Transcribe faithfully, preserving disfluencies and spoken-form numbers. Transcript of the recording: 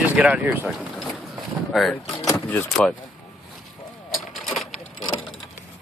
Just get out here so I can. All right, just putt.